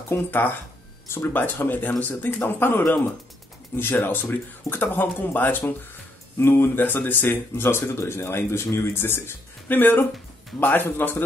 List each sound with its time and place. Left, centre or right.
0.3 s speech: left
1.0 s speech: left
1.3 s speech: left
6.3 s speech: left
8.9 s speech: left
9.7 s speech: left